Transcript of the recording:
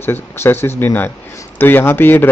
Access is denied. तो यहाँ पे ये।